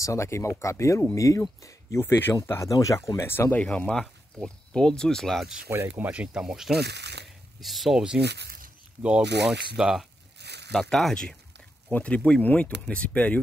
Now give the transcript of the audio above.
A queimar o cabelo, o milho e o feijão tardão já começando a enramar por todos os lados. Olha aí como a gente está mostrando. Esse solzinho logo antes da tarde contribui muito nesse período.